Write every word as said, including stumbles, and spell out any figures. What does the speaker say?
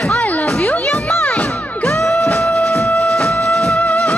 I love you, you're mine. Go.